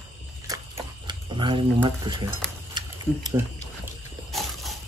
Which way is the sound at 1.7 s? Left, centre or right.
Centre.